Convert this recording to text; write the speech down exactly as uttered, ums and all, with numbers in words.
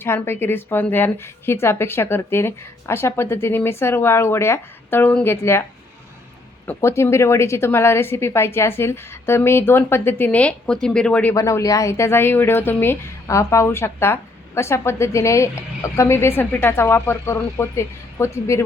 छानपैकी रिस्पॉन्स द्याल हीच अपेक्षा करते. अशा पद्धतीने मी सर्व आळूवड्या तळून घेतल्या. कोथिंबीर वडीची तुम्हाला रेसिपी पाहिजे असेल तर मी दोन पद्धतीने कोथिंबीर वडी बनवली आहे, त्याचाही व्हिडिओ तुम्ही पाहू शकता. कशा पद्धतीने कमी बेसन पिठाचा वापर करून कोथि कोथिंबीर.